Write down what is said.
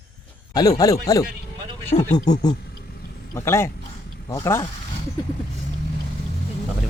Hello hello hello മക്കളെ നോക്കടാ.